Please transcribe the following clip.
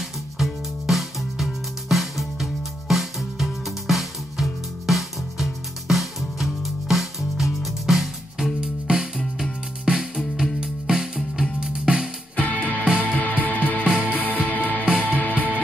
(no speech)